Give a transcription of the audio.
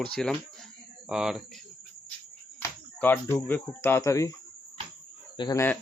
করছিলাম। আর কাঠ ঢুকবে খুব তাড়াতাড়ি। এখানে।